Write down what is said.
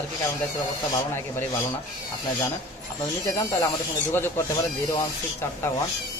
আর কি, কারণ দেশের অবস্থা ভালো না, একেবারেই ভালো না, আপনারা জানেন। আপনারা নিতে চান তাহলে আমাদের সঙ্গে যোগাযোগ করতে পারেন 01641।